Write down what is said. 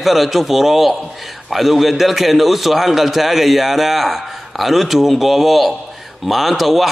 Faraj u furo cadowga dalkeenna u soo hanqaltaagayaana aan u tuhungoobo maanta.